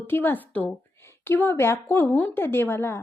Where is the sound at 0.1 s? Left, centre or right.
Left.